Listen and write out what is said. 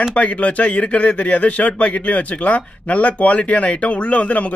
Hand பாக்கெட்டில் வச்சா இருக்கிறதே தெரியாது. ஷர்ட் பாக்கெட்லையும் வச்சுக்கலாம். நல்ல குவாலிட்டியான ஐட்டம். உள்ள வந்து நமக்கு.